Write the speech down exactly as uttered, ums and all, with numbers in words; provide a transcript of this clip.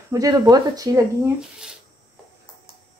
मुझे तो बहुत अच्छी लगी हैं।